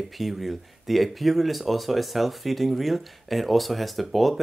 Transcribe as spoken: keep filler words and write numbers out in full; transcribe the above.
A P reel. The A P reel is also a self-feeding reel, and it also has the ball